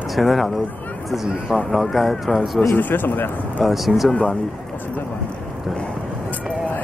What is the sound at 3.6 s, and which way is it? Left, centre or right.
Speech, centre.